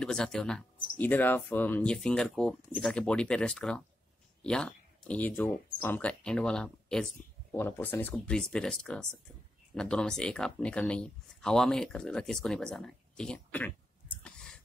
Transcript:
बजाते हो ना, इधर आप ये फिंगर को गिटार के बॉडी पे रेस्ट कराओ, या ये जो पाम का एंड वाला एज वाला पोर्शन इसको ब्रिज पे रेस्ट करा सकते हो ना, दोनों में से एक आपने करना ही है। हवा में रख के इसको नहीं बजाना है, ठीक है।